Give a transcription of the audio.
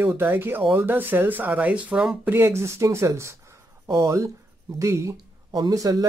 होता है कि all the cells arise from pre existing cells, all the omnicellular।